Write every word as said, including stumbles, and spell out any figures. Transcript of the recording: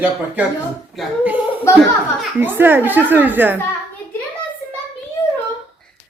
Yaprak gel kızım gel. Baba bak. Yüksel, bir şey söyleyeceğim. Sen yediremezsin, ben biliyorum.